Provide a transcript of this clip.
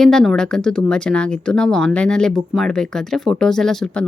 ನೋಡೋಕ್ಕಂತೂ ತುಂಬ ಚೆನ್ನಾಗಿತ್ತು. ನಾವು ಆನ್ಲೈನಲ್ಲೇ ಬುಕ್ ಮಾಡಬೇಕಾದ್ರೆ ಫೋಟೋಸ್ ಎಲ್ಲ ಸ್ವಲ್ಪ.